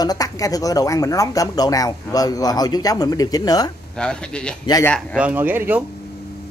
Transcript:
Nó tắt cái thử coi cái đồ ăn mình nó nóng cả mức độ nào, rồi hồi chú cháu mình mới điều chỉnh nữa. Dạ, rồi ngồi ghế đi chú.